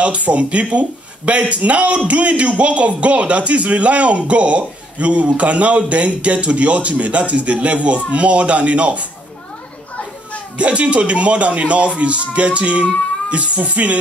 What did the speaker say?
Out from people, but now doing the work of God, that is relying on God, you can now then get to the ultimate. That is the level of more than enough. Getting to the more than enough is fulfilling.